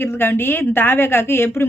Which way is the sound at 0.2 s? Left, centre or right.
Left.